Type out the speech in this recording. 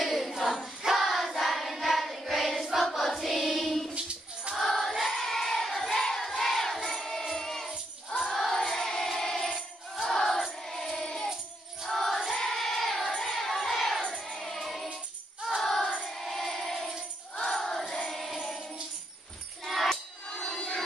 Cause Ireland are the greatest football team. Ole, ole, ole, ole. Ole, ole, ole, ole, ole, ole. Ole, ole.